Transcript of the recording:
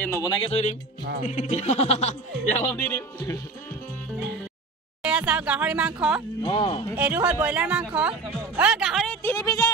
নবনাকে থৈ দিম, অলপ দি দিম। এয়া চাওক গাহৰি মাংস, এইটো হ'ল ব্ৰইলাৰ মাংস। গাহৰি 3 পিচে।